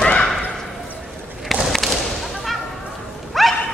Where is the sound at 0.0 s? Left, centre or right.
Centre.